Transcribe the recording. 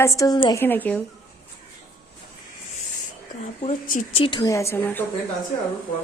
কাজটা তো দেখে না কেউ। গা পুরো চিটচিট হয়ে আছে আমার। প্যান্ট আছে আর।